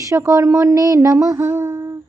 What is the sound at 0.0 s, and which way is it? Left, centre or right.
Speech, right.